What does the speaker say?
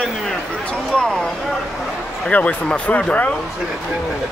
I gotta wait for my food though.